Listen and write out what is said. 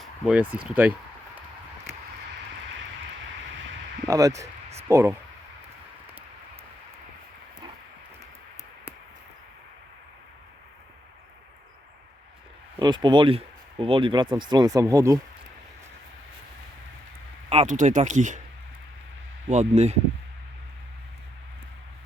Bo jest ich tutaj nawet sporo. No już powoli, powoli wracam w stronę samochodu. A tutaj taki ładny.